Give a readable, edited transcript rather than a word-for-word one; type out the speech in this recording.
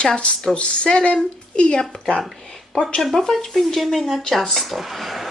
Ciasto z serem i jabłkami. Potrzebować będziemy na ciasto.